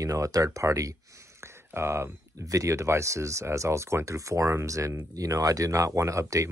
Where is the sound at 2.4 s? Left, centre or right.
Right.